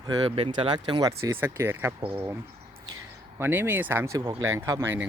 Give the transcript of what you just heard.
อเบญจลักษ์จังหวัดศรีสะเกษครับผม วันนี้มี 36 แรงเข้าใหม่